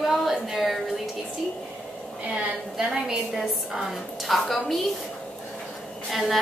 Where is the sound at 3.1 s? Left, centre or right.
Centre.